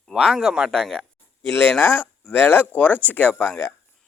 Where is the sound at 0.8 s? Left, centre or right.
Centre.